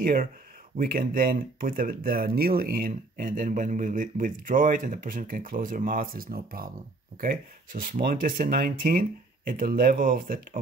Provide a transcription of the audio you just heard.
Here, we can then put the needle in, and then when we withdraw it and the person can close their mouth, there's no problem. Okay, so small intestine 19 at the level of